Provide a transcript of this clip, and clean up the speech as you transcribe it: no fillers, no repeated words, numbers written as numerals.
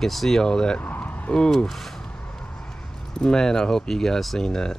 Can see all that. Oof. Man, I hope you guys seen that.